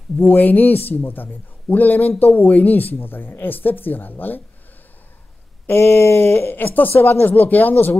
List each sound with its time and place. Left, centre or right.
0.2 s a man's voice: left
5.7 s a man's voice: left